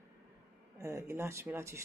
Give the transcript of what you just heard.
İlaç milaç.